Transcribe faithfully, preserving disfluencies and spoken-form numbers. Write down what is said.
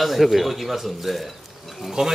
すぐ届きますんで。